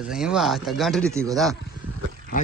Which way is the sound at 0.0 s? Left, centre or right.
Centre.